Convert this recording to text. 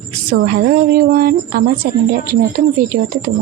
So hello everyone, আমার চ্যানেলের একটি নতুন ভিডিওতে।